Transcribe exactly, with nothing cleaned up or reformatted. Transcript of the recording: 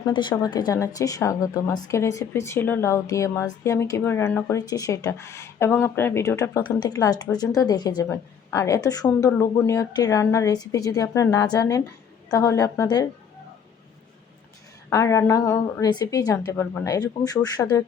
আপনাদের সবাইকে জানাচ্ছি স্বাগতম। আজকের রেসিপি ছিল লাউ দিয়ে মাছ দিয়ে আমি কীভাবে রান্না করেছি সেটা, এবং আপনারা ভিডিওটা প্রথম থেকে লাস্ট পর্যন্ত দেখে যাবেন। আর এত সুন্দর লোভনীয় একটি রান্নার রেসিপি যদি আপনারা না জানেন তাহলে আপনাদের আর রান্নার রেসিপি জানতে পারবেন না। এরকম সুস্বাদু।